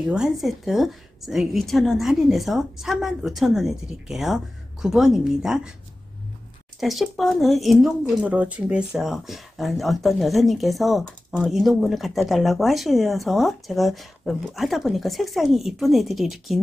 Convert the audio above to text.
요 한 세트 2,000원 할인해서 45,000원에 드릴게요. 9번입니다. 자, 10번은 인동분으로 준비했어요. 어떤 여사님께서 인동분을 갖다 달라고 하셔서 제가 하다 보니까 색상이 이쁜 애들이 이렇게.